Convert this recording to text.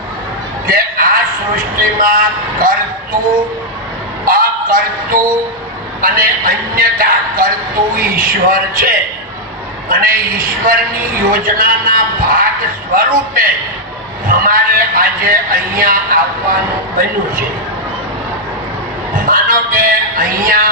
કે આ સૃષ્ટિમાં કરતું, અકર્તું અને અન્યથા કરતું ઈશ્વર છે અને ઈશ્વરની યોજનાના ભાગ સ્વરૂપે અમારે આજે અહીંયા આવવાનું બન્યું છે. માનો કે અહીંયા.